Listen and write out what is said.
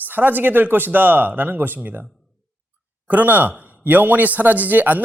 사라지게 될 것이다 라는 것입니다. 그러나 영원히 사라지지 않는